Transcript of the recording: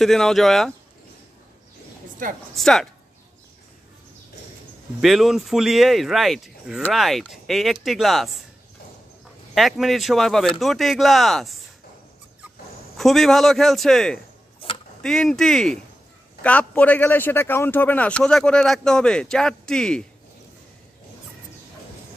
নাও Jaya. Start. Balloon ফুলিয়ে right right. এই একটি গ্লাস, 1 মিনিট সময় পাবে। দুটি গ্লাস, খুবই ভালো খেলছে। তিনটি, কাপ পড়ে গেলে সেটা কাউন্ট হবে না, সোজা করে রাখতে হবে। চারটি।